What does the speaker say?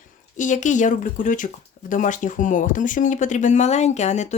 І який я роблю кульочок в домашніх умовах, тому що мені потрібен маленький, а не той.